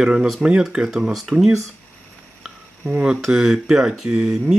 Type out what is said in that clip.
Первая у нас монетка, это у нас Тунис. Вот, 5 миль.